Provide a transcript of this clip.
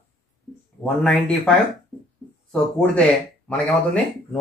195. So కూడితే మనకేమవుతుంది?